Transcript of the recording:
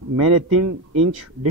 मैंने 3 इंच।